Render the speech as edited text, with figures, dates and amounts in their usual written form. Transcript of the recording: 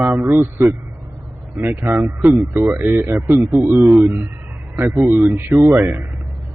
ความรู้สึก ในทางพึ่งตัวเองพึ่งผู้อื่น ให้ผู้อื่นช่วย